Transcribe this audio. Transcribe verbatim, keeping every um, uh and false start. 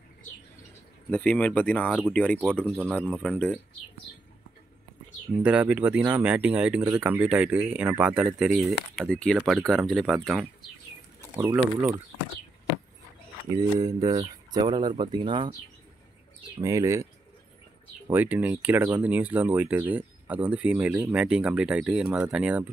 இந்த ஃபீமேல் பார்த்தீங்கன்னா ஆறு குட்டி வரைக்கும் போட்டிருக்குன்னு சொன்னார் நம்ம ஃப்ரெண்டு. இந்த ரேபிட் பார்த்தீங்கன்னா மேட்டிங் ஆகிட்டுங்கிறது கம்ப்ளீட் ஆகிட்டு, ஏன்னா பார்த்தாலே தெரியுது. அது கீழே படுக்க ஆரம்பிச்சாலே பார்த்துட்டோம். ஒரு உள்ள ஒரு உள்ள ஒரு இது இந்த செவல கலர் பார்த்தீங்கன்னா மேலு, ஒயிட்டு கீழே அடக்க வந்து நியூஸில் வந்து ஒயிட்டு, இது அது வந்து female. Matting complete ஆகிட்டு நம்ம அதை தனியாக தான்.